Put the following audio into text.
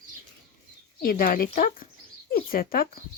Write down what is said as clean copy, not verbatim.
І далі так, і це так.